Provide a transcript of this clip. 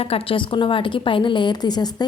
Cut చేసుకున్న వాటికి పైన లేయర్ తీసేస్తే.